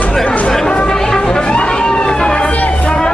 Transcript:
Ręce.